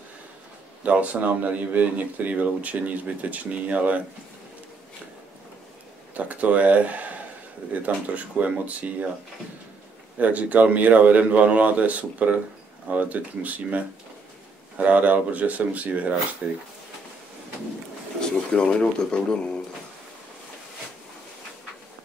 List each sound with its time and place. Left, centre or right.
0.8 s speech: right
6.1 s speech: right
10.1 s speech: right
18.5 s speech: centre